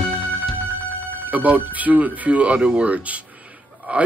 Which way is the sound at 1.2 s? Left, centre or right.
Right.